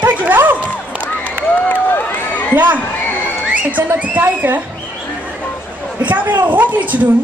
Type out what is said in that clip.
Dankjewel. Ja, ik zit net te kijken. Ik ga weer een rockliedje doen.